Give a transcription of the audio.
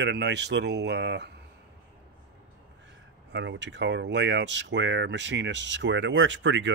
Got a nice little, I don't know what you call it, a layout square, machinist square that works pretty good.